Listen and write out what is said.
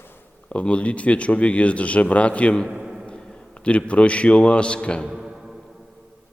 A w modlitwie człowiek jest żebrakiem, który prosi o łaskę.